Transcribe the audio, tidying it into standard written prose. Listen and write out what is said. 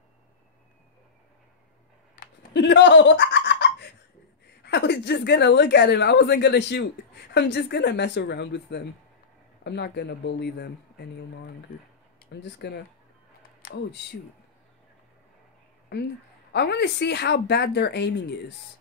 No! I was just gonna look at him. I wasn't gonna shoot. I'm just gonna mess around with them. I'm not gonna bully them any longer. I'm just gonna... Oh, shoot. I want to see how bad their aiming is.